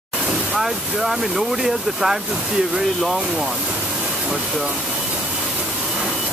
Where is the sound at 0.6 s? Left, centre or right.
Centre.